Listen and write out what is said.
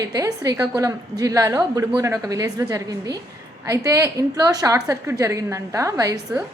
అయితే శ్రీకాకుళం జిల్లాలో బుడుమూరు అని ఒక విలేజ్లో జరిగింది. అయితే ఇంట్లో షార్ట్ సర్క్యూట్ జరిగిందంట, వైర్స్.